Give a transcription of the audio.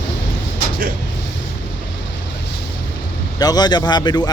เดี๋ยวก็จะพาไปดู